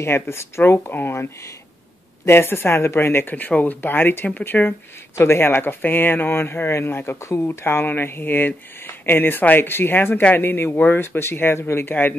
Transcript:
Had the stroke on, that's the side of the brain that controls body temperature. So they had like a fan on her and like a cool towel on her head. And it's like she hasn't gotten any worse, but she hasn't really gotten